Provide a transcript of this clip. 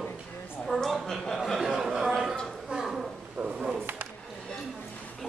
Pearl.